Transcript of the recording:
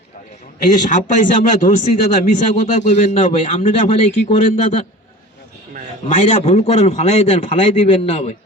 এই যে সাপ পাইছে আমরা ধরছি দাদা, মিছা কথা কইবেন না ভাই। আপনারা ফালে কি করেন দাদা? মাইরা ভুল করেন, ফালাই দেন, ফালাই দিবেন না ভাই।